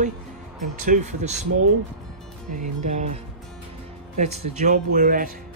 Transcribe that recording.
And two for the small, and that's the job. We're at.